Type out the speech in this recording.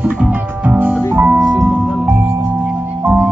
Have you still got relatives there?